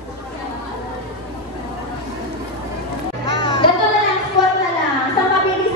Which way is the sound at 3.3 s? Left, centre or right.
Centre.